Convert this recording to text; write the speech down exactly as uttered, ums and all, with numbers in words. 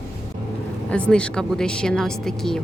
Знижка буде ще на ось такі.